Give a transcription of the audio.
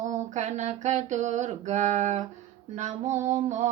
Kanakadurga, Namo.